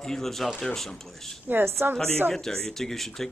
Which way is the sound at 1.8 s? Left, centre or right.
Right.